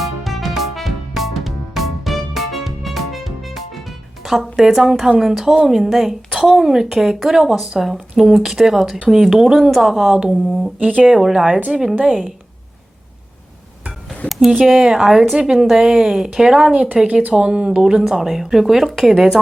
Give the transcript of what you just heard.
닭 내장탕은 처음인데 처음 이렇게 끓여봤어요. 너무 기대가 돼. 전 이 노른자가 너무, 이게 원래 알집인데 계란이 되기 전 노른자래요. 그리고 이렇게 내장